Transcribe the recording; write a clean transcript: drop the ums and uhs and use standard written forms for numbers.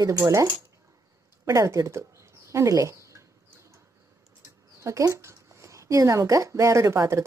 ഇതുപോലെ വിടർത്തിയെടുത്തു, കണ്ടില്ലേ? ഓക്കെ, ഇത് നമുക്ക് വേറൊരു പാത്രത്തിൽ.